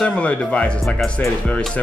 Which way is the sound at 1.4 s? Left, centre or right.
Centre.